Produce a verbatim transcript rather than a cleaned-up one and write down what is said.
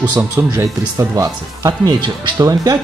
У Samsung J триста двадцать. Отмечу, что в эм пять.